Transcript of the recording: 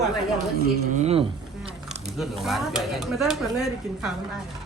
อืม ขึ้นกับหวานใจได้ มาได้คนแน่ได้กินข้าวน้ำอ้าย